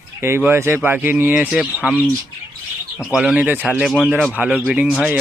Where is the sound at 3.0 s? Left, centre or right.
Centre.